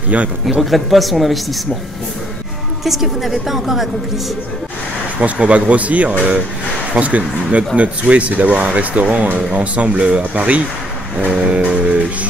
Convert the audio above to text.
Client est pas Il ne regrette pas son investissement. Qu'est-ce que vous n'avez pas encore accompli? Je pense qu'on va grossir. Je pense que notre souhait, c'est d'avoir un restaurant ensemble à Paris. Je